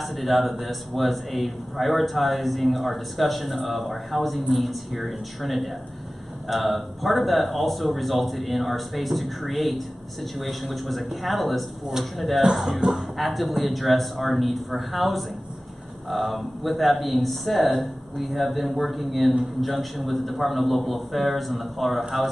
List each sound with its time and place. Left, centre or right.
0.0 s a man's voice: centre